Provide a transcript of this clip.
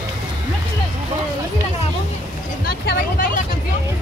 No es que la grabó. Es Nacha baila, baila la canción.